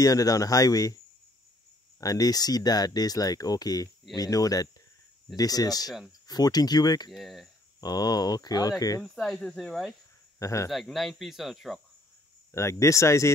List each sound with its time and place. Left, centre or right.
0.0 s speech: left
2.0 s speech: left
7.1 s speech: centre
7.8 s speech: left
9.1 s speech: centre
10.4 s speech: left
10.7 s speech: centre
12.5 s speech: left